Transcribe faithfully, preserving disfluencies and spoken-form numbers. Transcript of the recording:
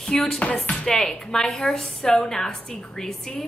Huge mistake. My hair is so nasty greasy.